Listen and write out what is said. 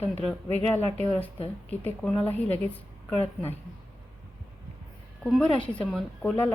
तंत्र वेगळ्या लाटेवर असतं की ते कोणालाही लगेच कळत नाही. कुंभ राशीचं मन कोलाला.